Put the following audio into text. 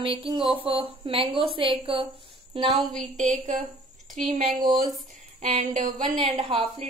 Making of a mango shake. Now we take 3 mangoes and 1.5